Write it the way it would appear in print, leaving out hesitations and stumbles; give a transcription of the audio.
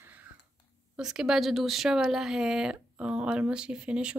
उसके बाद जो दूसरा वाला है, ऑलमोस्ट ये फिनिश।